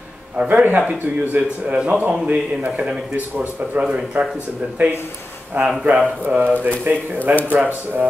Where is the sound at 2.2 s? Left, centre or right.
Right.